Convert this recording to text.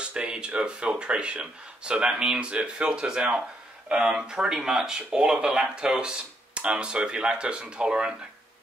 Stage of filtration. So that means it filters out pretty much all of the lactose. So if you're lactose intolerant,